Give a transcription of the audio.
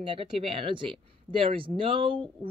Negative energy. There is no